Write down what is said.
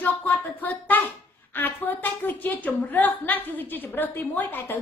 យកគាត់ទៅធ្វើតេស្ត អាចធ្វើតេស្តគឺជាជំរើសណា គឺជាជំរើសទី1ដែលត្រូវ។